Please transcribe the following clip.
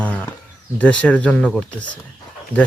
দেশের জন্য করতেছে।